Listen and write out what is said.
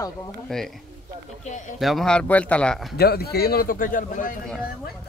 Sí. Le vamos a dar vuelta a la... Ya dije, yo no lo toqué ya el voladito.